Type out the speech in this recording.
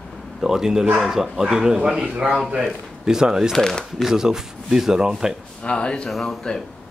The ordinary one is what? Ordinary One is round type. This one, this type. This also, this is the round type. Ah, this is a round type.